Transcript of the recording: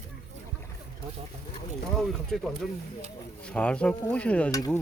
아, 왜 갑자기 또 안 잡네. 살살 꼬셔야지. 그.